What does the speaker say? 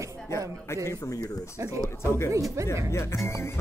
Yeah, I came from a uterus. It's all good. You've been there. Yeah.